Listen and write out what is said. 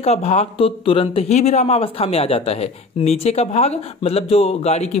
का भाग तो तुरंत ही विरामावस्था में आ जाता है, नीचे का भाग मतलब जो गाड़ी की